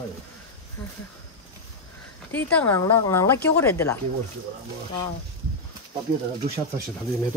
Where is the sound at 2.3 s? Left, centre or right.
Centre.